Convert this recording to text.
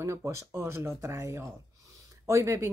Bueno, pues os lo traigo. Hoy me